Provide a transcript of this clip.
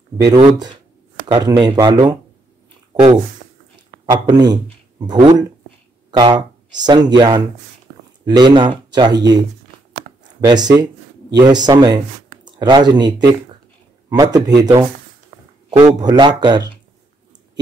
विरोध करने वालों को अपनी भूल का संज्ञान लेना चाहिए। वैसे यह समय राजनीतिक मतभेदों को भुलाकर।